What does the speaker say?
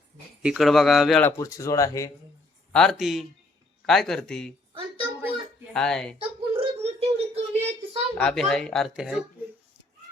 इकडं बघा, वेळापूरची जोड आहे. आरती काय करती? हाय. आबे हाय, आरती हाय.